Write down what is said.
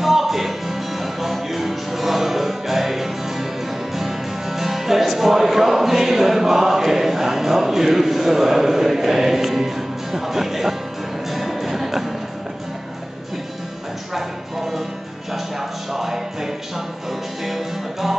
Market and not use the road again. Let's boycott Neenham Market and not use the road again. I mean it. A traffic problem just outside makes some folks feel a